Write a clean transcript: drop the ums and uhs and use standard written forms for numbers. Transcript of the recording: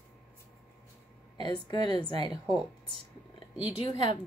as good as I'd hoped. You do have